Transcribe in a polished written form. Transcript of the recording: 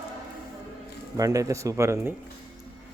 బండి అయితే సూపర్ ఉంది.